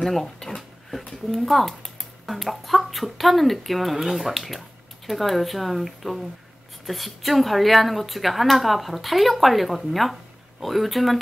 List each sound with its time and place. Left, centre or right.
0.0 s speech: centre